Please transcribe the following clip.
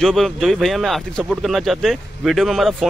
जो भी भैया हमें आर्थिक सपोर्ट करना चाहते हैं, वीडियो में हमारा फोन।